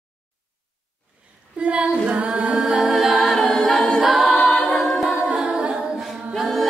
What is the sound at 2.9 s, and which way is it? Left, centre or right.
A capella, centre.